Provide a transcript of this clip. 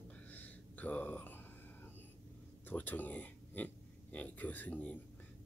그 도청의 교수님.